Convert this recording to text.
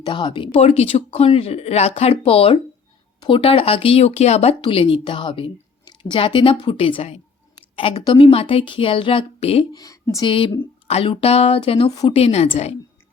হবে। পর কিছুক্ষণ রাখার পর ফোটার আগেই ওকে আবার তুলে নিতে হবে, যাতে না ফুটে যায়। একদমই মাথায় খেয়াল রাখবে যে আলুটা যেন ফুটে না যায়।